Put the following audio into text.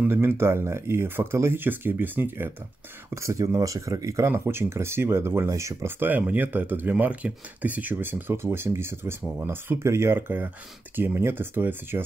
Фундаментально и фактологически объяснить это. Вот, кстати, на ваших экранах очень красивая, довольно еще простая монета. Это две марки 1888. Она супер яркая. Такие монеты стоят сейчас.